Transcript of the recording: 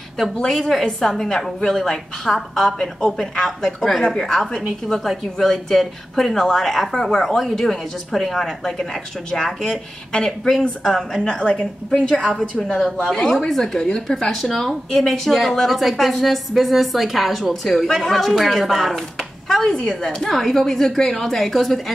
The blazer is something that will really like pop up and open out, like open up your outfit, make you look like you really did put in a lot of effort, where all you're doing is just putting on it like an extra jacket, and it brings brings your outfit to another level. Yeah, you always look good. You look professional. It makes you look a little it's like business like casual too. But how easy is this? How easy is this? No, you've always looked great all day. It goes with